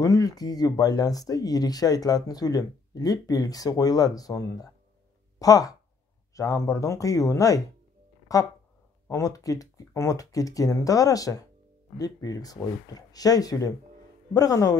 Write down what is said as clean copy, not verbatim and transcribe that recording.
Көңіл күйге байланысты ерекше айтылатын сөйлем. Леп белгісі қойылады соңында. Па, жаңбырдың құюын-ай! Қап, ұмытып кеткенімді қарашы. Леп белгісі қойылып тұр. Жай сөйлем. Бір ғана.